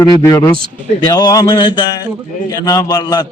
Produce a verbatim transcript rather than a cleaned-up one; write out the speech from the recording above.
Ediyoruz. Devamını da Cenab-ı Allah.